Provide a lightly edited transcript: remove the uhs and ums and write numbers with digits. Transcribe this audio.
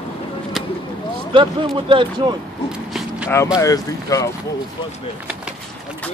Step in with that joint. My SD card full. Fuck that. I'm good.